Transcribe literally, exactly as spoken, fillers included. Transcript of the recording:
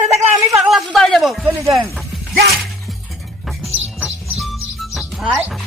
দেখলে আমি পাগলা সুদা হয়ে যাবো, চলে যাই। যা ভাই।